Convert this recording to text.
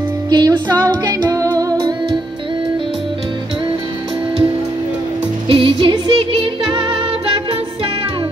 Que o sol queimou. E disse que tava cansado.